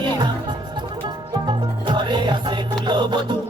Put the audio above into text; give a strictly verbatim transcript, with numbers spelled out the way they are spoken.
ঘরে আছে কুলবধূ।